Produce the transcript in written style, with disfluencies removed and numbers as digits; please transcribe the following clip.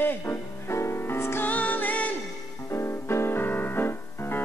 It's calling.